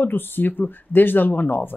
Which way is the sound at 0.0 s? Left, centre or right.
Left.